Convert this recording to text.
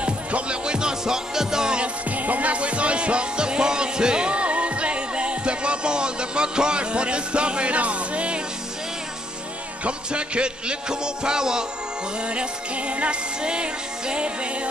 Come let we nice up the dance. Come let we nice up the party. Them a ball, them a cry for the stamina. Come check it, little more power. What else can I say, baby?